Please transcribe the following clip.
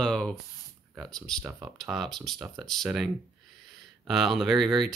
Got some stuff up top, some stuff that's sitting. On the very, very